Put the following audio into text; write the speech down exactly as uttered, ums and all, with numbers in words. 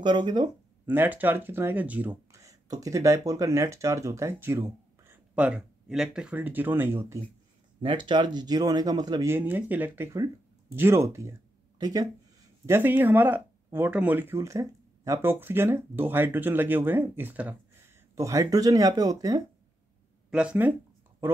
करोगे तो net charge कितना आएगा, जीरो। तो किसी डायपोल का नेट चार्ज होता है जीरो, पर electric field zero नहीं होती। Net charge zero होने का मतलब ये नहीं है कि electric field zero होती है, ठीक है। जैसे ये हमारा वाटर मॉलिक्यूल्स है, यहाँ पे ऑक्सीजन है, दो हाइड्रोजन लगे हुए हैं इस तरफ, तो हाइड्रोजन यहाँ पे होते हैं प्लस में और।